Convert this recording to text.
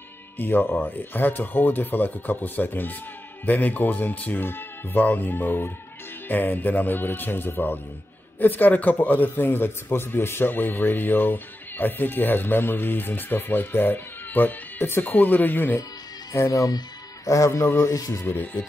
ERR. I have to hold it for like a couple seconds. Then it goes into volume mode, and then I'm able to change the volume. It's got a couple other things, like it's supposed to be a shortwave radio. I think it has memories and stuff like that. But it's a cool little unit, and I have no real issues with it.